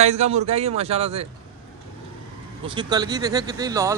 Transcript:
Size का मुर्गा है ये माशाल्लाह से। उसकी कलगी देखें कितनी लाल।